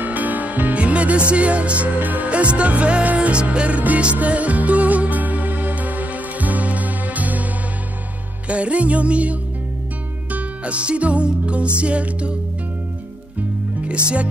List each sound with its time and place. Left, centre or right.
0.0 s music: right
8.5 s music: right